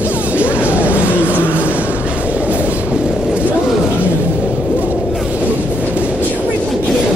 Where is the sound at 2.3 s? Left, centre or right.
Right.